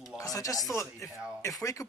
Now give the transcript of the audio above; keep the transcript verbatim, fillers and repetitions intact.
Because I just thought if, power. if we could.